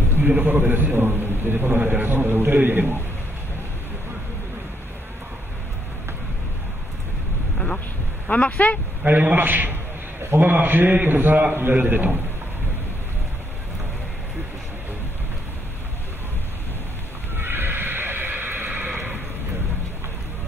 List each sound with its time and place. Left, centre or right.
0.3 s a man's voice: right
7.5 s vehicle: centre
8.3 s speech: left
9.0 s a man's voice: right
17.4 s neigh: right